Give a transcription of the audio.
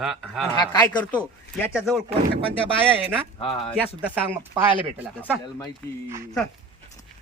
आणि हा काय करतो, याच्या जवळ कोणत्या कोणत्या बाया आहे ना, त्या सुद्धा सांग, पाहायला भेटेल आपल्याला. चल. आपल्याला माहिती. चल.